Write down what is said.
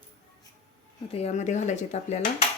आता यामध्ये घालायचे आहेत आपल्याला.